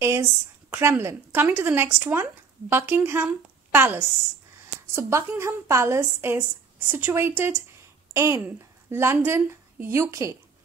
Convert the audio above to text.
Is Kremlin. Coming to the next one, Buckingham Palace. So Buckingham Palace is situated in London, UK.